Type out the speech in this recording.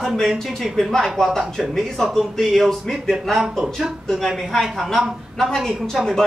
Thân mến, chương trình khuyến mại quà tặng chuẩn Mỹ do công ty E.O. Smith Việt Nam tổ chức từ ngày 12 tháng 5 năm 2017.